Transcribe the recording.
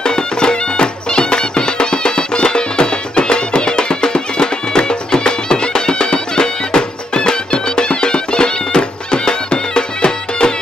(no speech)